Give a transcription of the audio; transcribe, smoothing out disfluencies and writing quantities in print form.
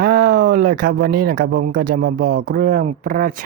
เอาเลยครับวันนี้นะครับผมก็จะมาบอกเรื่องประช